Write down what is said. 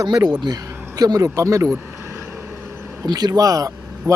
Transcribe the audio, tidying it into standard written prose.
ไม่โดดนี่เครื่องไม่โดดปั๊มไม่โดด ผมคิดว่า